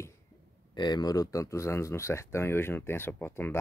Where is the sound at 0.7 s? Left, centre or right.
Left.